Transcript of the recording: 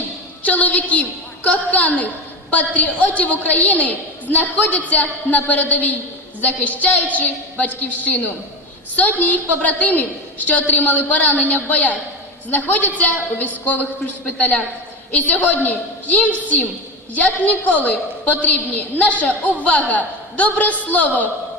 Чоловіків, коханих, патріотів України знаходяться на передовій, захищаючи батьківщину. Сотні їх побратимів, що отримали поранення в боях, знаходяться у військових шпиталях. І сьогодні їм всім, як ніколи, потрібні наша увага, добре слово.